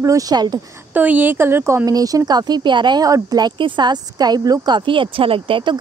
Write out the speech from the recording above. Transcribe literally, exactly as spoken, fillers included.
Blue shirt. तो ये colour combination काफ़ी प्यारा है और ब्लैक के साथ स्काई ब्लू काफ़ी अच्छा लगता है। तो।